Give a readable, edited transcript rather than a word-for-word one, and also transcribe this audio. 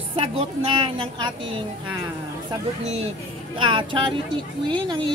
Sagot na ng ating sagot ni Charity Queen ang.